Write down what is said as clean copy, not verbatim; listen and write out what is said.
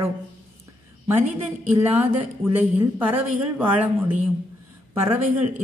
மனிதன் இல்லாத உலகில் பறவைகள் வாழ முடியும். பறவைகள்.